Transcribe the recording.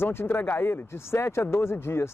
Vão te entregar ele de 7 a 12 dias.